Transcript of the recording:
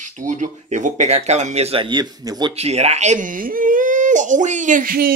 Estúdio, eu vou pegar aquela mesa ali, eu vou tirar. É muito. Olha, gente.